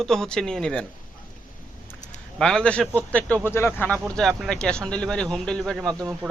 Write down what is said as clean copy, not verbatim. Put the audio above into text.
তো হচ্ছে নিয়ে নেবেন। বাংলাদেশের প্রত্যেকটা উপজেলা থানা পর্যায়ে আপনারা cash on delivery, home ডেলিভারির মাধ্যমে।